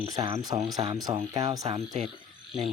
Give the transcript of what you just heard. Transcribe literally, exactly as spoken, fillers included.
สาม สองสาม สองเก้า สามเจ็ด หนึ่ง